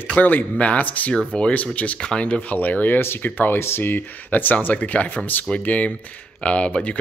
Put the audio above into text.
It clearly masks your voice, which is kind of hilarious. You could probably see that sounds like the guy from Squid Game, but you could